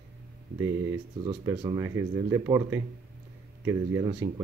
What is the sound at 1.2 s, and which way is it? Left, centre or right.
Speech, centre.